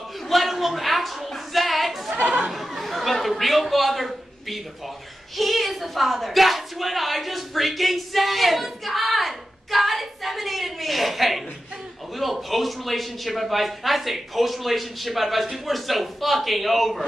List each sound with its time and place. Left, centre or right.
0.3 s a woman's voice: centre
2.2 s speech: right
2.5 s a man's voice: centre